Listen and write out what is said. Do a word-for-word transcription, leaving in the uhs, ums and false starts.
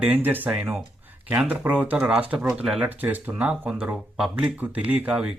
Danger sign. కేంద్ర ప్రభుత్వాలు, రాష్ట్ర ప్రభుత్వాలు అలర్ట్ చేస్తున్నా కొందరు పబ్లిక్ తెలియక అవి.